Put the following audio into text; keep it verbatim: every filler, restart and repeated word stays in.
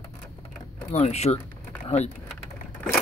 My shirt height.